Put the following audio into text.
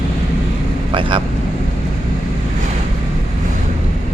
ไปครับ